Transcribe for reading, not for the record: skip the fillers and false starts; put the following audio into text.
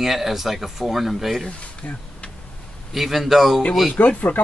It as like a foreign invader. Yeah. Even though it was good for a couple.